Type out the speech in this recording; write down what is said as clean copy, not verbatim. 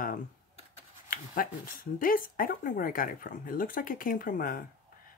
Buttons. And this, I don't know where I got it from. It looks like it came from a